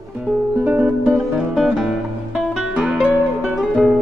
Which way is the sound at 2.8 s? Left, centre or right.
Centre.